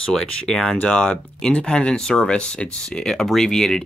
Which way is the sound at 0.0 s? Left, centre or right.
Centre.